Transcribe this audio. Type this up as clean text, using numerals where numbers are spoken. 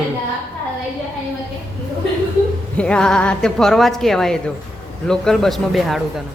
હા, તે ફરવા જ કહેવાય એ તો. લોકલ બસમાં બેહાડું તને.